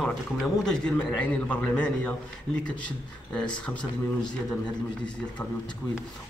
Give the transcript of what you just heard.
ونعطيكم نموذج ديال ماء العينين البرلمانية اللي كتشد 5 مليون زيادة من هذا المجلس ديال التربية والتكوين.